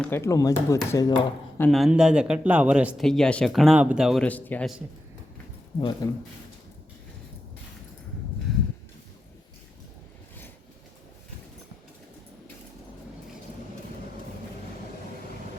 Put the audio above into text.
કેટલું મજબૂત છે જો. અને અંદાજે કેટલા વર્ષ થઈ ગયા છે, ઘણા બધા વર્ષ થયા છે. જો તમે.